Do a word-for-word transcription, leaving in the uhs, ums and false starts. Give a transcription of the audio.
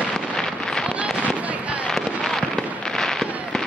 Oh no, this is like uh, uh.